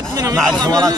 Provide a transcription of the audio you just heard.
مع الحوارات.